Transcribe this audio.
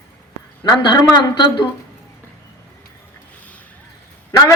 ನನ್ನ ಧರ್ಮ ಅಂಥದ್ದು. ನಾವೆಲ್ಲ.